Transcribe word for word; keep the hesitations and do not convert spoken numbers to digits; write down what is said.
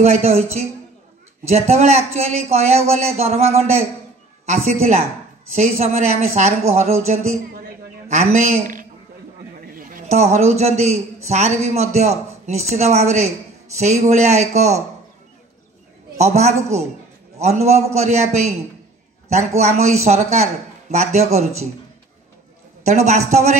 ଅତିବାହିତ ହୋଇଛି। ଯେତେବେଳେ ଆକ୍ଚୁଆଲି କହିବାକୁ ଗଲେ ଦରମା ଗଣ୍ଡେ ଆସିଥିଲା, ସେଇ ସମୟରେ ଆମେ ସାର୍ଙ୍କୁ ହରଉଛନ୍ତି। ଆମେ ତ ହରଉଛନ୍ତି, ସାର୍ ବି ମଧ୍ୟ ନିଶ୍ଚିତ ଭାବରେ ସେଇଭଳିଆ ଏକ ଅଭାବକୁ ଅନୁଭବ କରିବା ପାଇଁ ତାଙ୍କୁ ଆମ ଏଇ ସରକାର ବାଧ୍ୟ କରୁଛି। ତେଣୁ ବାସ୍ତବରେ।